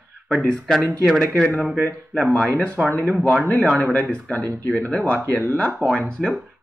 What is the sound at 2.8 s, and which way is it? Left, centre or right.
Speech, centre.